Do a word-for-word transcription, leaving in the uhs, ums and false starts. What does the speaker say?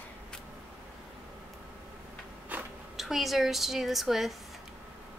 Tweezers to do this with.